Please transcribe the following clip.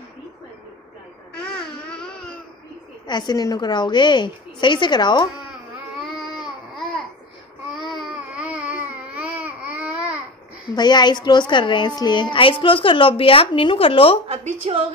ऐसे नीनू कराओगे? सही से कराओ। भैया आईज क्लोज कर रहे हैं इसलिए आईज क्लोज कर लो। अभी आप नीनू कर लो। अभी।